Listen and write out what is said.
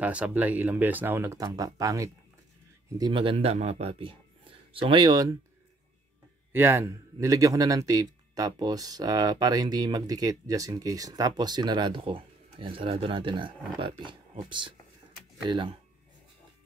Sablay, ilang beses na ako nagtangka. Pangit. Hindi maganda, mga papi. So ngayon, yan, nilagyan ko na ng tape. Tapos, para hindi magdikit just in case. Tapos, sinarado ko. Ayan, sarado natin na, mga papi. Oops. Dali lang.